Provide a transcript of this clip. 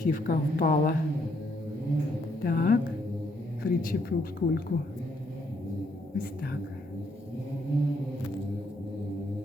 Верхівка впала. Так, причепив кульку. Ось так.